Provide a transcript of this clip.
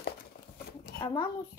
А маму.